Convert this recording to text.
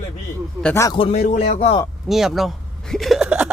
แต่ถ้าคนไม่รู้แล้วก็เงียบเนาะ